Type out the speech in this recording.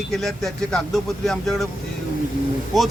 केल्या, त्याचे कागदोपत्री आमच्याकडे पोच.